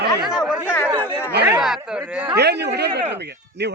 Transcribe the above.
ಏ, ನೀವು ಹೊಡೆಯೋದು ನಮಗೆ ನೀವು.